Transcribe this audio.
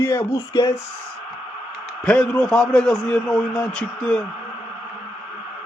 Busquets Pedro Fabregas'ın yerine oyundan çıktı.